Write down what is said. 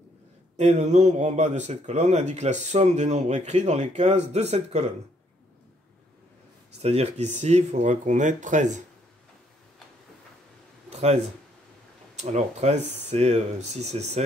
Et le nombre en bas de cette colonne indique la somme des nombres écrits dans les cases de cette colonne. C'est-à-dire qu'ici, il faudra qu'on ait 13. 13. Alors 13, c'est 6 et 7.